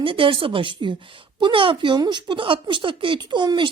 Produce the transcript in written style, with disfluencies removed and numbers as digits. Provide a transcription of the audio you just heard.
Derse başlıyor. Bu ne yapıyormuş? Bu da 60 dakika etüt 15